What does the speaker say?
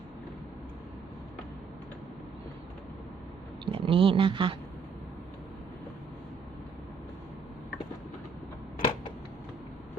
แบบนี้นะคะ